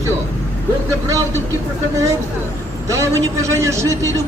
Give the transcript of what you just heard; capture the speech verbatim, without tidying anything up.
Бог забрав думки про самогубство, дав мені бажання жити і любити.